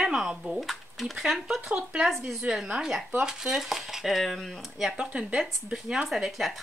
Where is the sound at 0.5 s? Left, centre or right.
Centre.